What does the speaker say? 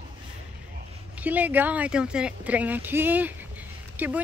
Que legal, aí tem um trem aqui. Que bonito.